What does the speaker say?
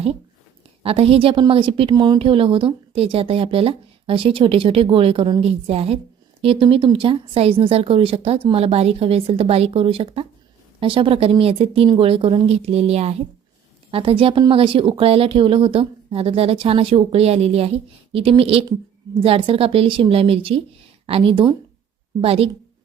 आता हे जे आपण मगाशी पीठ मळून ठेवलं होतं त्याचे आता हे आपल्याला असे छोटे छोटे गोळे करून घ्यायचे आहेत. हे तुम्ही तुमच्या साईजनुसार करू शकता. तुम्हाला बारीक हवे असेल तर बारीक करू शकता. अशा प्रकारे मी याचे 3 गोळे करून घेतलेले आहेत. आता जे आपण मगाशी उकळायला ठेवलं होतं आता त्याला छान अशी उकळी आलेली आहे. इथे मी एक जाडसर कापलेली शिमला मिरची आणि 2 बारीक.